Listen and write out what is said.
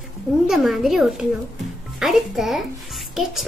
இந்த மாதிரி ஒட்டணும். அடுத்த ஸ்கெட்ச்.